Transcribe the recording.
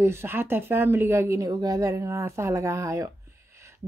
Xataa familigaaga inay ogaadaan in naasaha lagaa hayo.